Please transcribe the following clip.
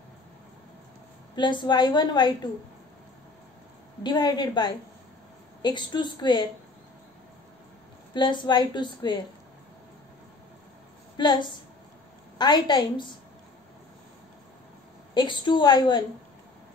plus y1 y2 divided by x2 square plus y2 square plus I times x2 y1.